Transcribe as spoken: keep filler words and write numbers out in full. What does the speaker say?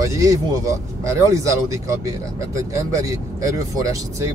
Egy év múlva már realizálódik a bére, mert egy emberi erőforrás a cégben.